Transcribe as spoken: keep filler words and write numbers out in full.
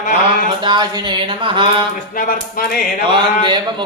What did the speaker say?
ఓం హుతాశినే నమః. కృష్ణవర్త్మనే నమః. ఓం దేవ.